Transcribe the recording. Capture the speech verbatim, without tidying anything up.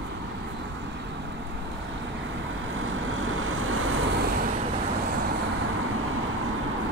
(no speech)